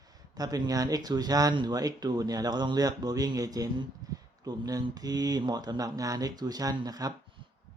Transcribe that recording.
ถ้าเป็นงาน extrusion หรือว่า extrude เนี่ยเราก็ต้องเลือก blowing agent กลุ่มหนึ่งที่เหมาะสำหรับงาน extrusion นะครับ